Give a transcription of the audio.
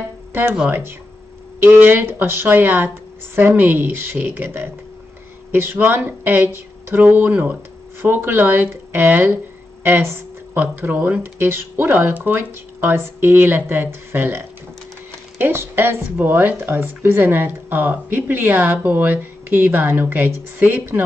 Te vagy. Éld a saját személyiségedet. És van egy trónod, foglald el ezt a trónt, és uralkodj az életed felett. És ez volt az üzenet a Bibliából. Kívánok egy szép napot!